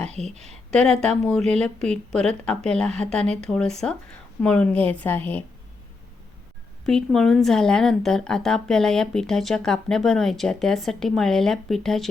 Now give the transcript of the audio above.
आहे. तर आता मुरलेलं पीठ परत आपल्याला हाताने थोडंसं मळून घ्यायचं आहे. पीठ मळून झाल्यानंतर आता आपल्याला या पिठाच्या कापण्या बनवायच्या. त्यासाठी मळलेल्या पिठाचे.